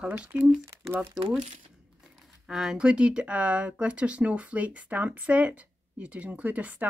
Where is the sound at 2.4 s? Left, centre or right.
Centre.